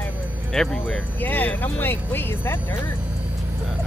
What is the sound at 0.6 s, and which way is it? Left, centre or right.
Speech, centre.